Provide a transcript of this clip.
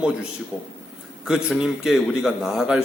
주시고 그 주님께 우리가 나아갈